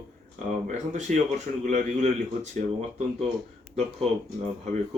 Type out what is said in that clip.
এখন তো সেই অপারেশনগুলো রেগুলারলি হচ্ছে এবং অত্যন্ত দক্ষভাবে খুব।